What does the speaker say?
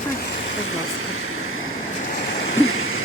Будь ласка.